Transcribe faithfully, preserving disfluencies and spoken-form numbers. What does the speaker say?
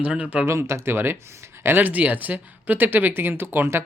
ধরনের প্রবলেম থাকতে পারে, অ্যালার্জি আছে, প্রত্যেকটা ব্যক্তি কিন্তু কন্ট্যাক্ট।